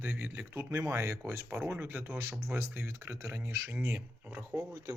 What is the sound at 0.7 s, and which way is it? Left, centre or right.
Speech, right.